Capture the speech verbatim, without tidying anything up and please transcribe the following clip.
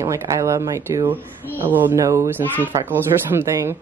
Like Isla might do a little nose and some freckles or something.